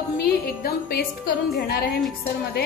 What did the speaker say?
मी एकदम पेस्ट करून घेणार आहे मिक्सरमध्ये.